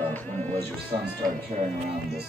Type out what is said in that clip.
When it was your son started carrying around this.